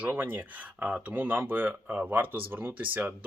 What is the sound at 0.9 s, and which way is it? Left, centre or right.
Speech, centre.